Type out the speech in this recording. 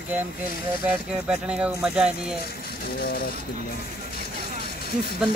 Game खेल रहे, बैठ के बैठने का कोई मजा ही नहीं है। किस बंदे।